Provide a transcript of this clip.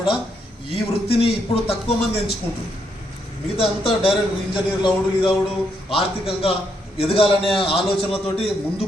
కూడా ఈ వృత్తిని ఇప్పుడు తక్కువ మంది ఎంచుకుంటారు. మిగతా అంతా డైరెక్ట్ ఇంజనీర్లు అవుడు, ఇది అవుడు, ఆర్థికంగా ఎదగాలనే ఆలోచనలతోటి ముందు.